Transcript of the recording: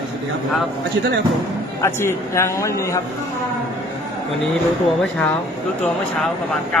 สวัสดีครับ ครับ อาชีพเท่าไหร่ครับผม อาชีพยังไม่มีครับ วันนี้รู้ตัวเมื่อเช้า รู้ตัวเมื่อเช้าประมาณ